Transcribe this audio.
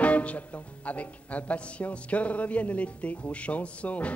J'attends avec impatience que revienne l'été aux chansons.